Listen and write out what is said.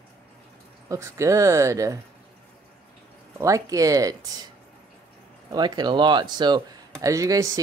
Looks good. I like it. I like it a lot. So as you guys see,